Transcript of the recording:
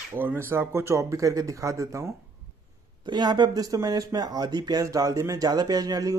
और मैं इसे आपको चॉप भी करके दिखा देता हूँ। तो यहाँ पे अब दोस्तों मैंने इसमें आधी प्याज डाल दी। मैंने ज़्यादा प्याज नहीं डाली।